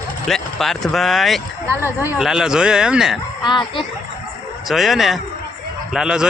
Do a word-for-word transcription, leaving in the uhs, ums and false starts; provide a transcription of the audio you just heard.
લે પાર્થભાઈ. લાલો જોયો. લાલો જોયો એમ ને? હા કે. જોયો ને લાલો જોયો.